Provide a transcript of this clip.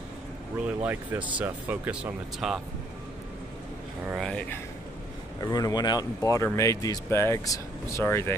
Really like this focus on the top. All right. Everyone who went out and bought or made these bags, sorry they